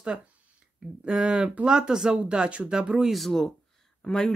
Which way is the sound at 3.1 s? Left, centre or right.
Centre.